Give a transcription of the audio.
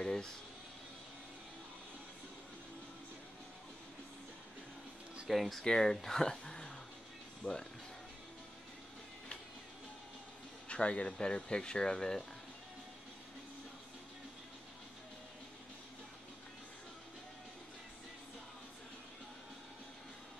It is. It's getting scared, but try to get a better picture of it.